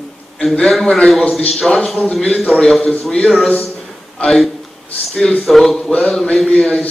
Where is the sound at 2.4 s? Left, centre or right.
Left.